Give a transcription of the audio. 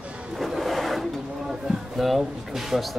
Now we compress the